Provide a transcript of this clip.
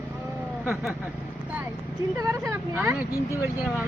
ও, তাই চিনতে পেরেছেন আপনি? হ্যাঁ? আমি চিনতে পেরেছিলাম।